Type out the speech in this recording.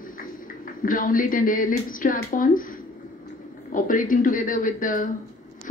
Ground lit and air lit strap-ons operating together with the